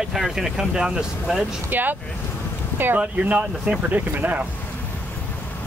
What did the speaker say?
Tire's going to come down this ledge. Yep. Here. But you're not in the same predicament now.